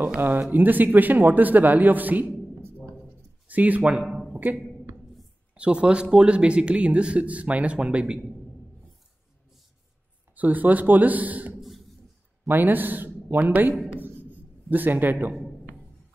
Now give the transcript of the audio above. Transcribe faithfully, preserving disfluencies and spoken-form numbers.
Uh, in this equation, what is the value of c? C is one. Okay. So first pole is basically in this, it's minus one by b. So the first pole is minus one by this entire term.